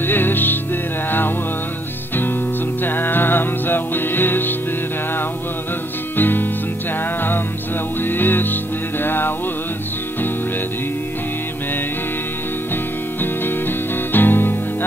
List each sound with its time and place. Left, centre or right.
0.0 s music: left
2.8 s music: left
6.1 s music: left
8.0 s music: left
13.2 s music: left